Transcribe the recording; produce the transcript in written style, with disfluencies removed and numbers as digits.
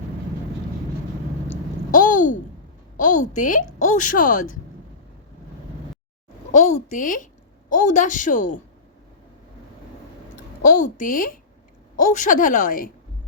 ঔ, ঔতে ঔষধ। ঔতে ঔদাস্য। ঔতে ঔষধালয়।